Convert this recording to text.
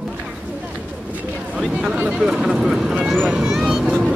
No niin, älä pyöri, älä pyöri, älä pyöri.